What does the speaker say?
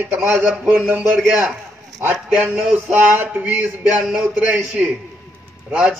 माझा phone number घ्या, 9860209283. राज.